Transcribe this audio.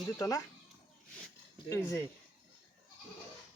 দিত না, এই যে।